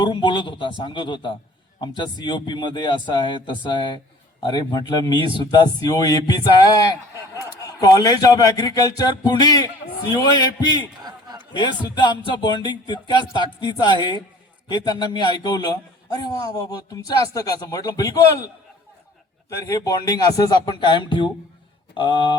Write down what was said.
करून बोलत होता, सांगत होता, आमच्या सीओपी मध्ये असं आहे, तसं आहे. अरे म्हटलं, मी सुद्धा सीओएपीचा आहे, college of agriculture Pune, COAP. हे सुद्धा आमचं बॉन्डिंग तितक्याच ताकदीचं आहे, हे त्यांना मी ऐकवलं. अरे वा बाबा, तुमचं असतं का असं? म्हटलं, बिलकुल. तर हे बॉन्डिंग असंच आपण कायम ठेवू.